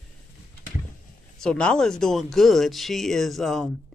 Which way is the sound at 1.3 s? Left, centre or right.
Centre.